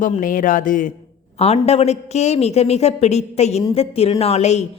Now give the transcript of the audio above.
நேராது. ஆண்டவனுக்கே மிக மிக பிடித்த இந்த திருநாளை.